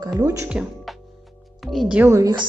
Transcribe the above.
Колючки и делаю их.